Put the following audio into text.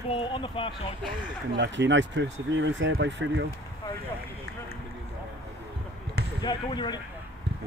Ball on the far side. Unlucky, nice perseverance there by Filio. Yeah, go when you're ready.